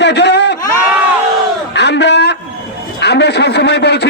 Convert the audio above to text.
আমরা সবসময় বলছি।